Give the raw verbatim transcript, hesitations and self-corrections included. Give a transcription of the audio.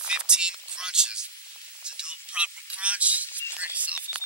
fifteen crunches. To do a proper crunch, it's pretty self-explanatory.